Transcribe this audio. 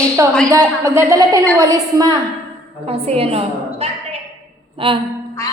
Ito, magdadala tayo ng walis, ma. Kasi ano. Ah.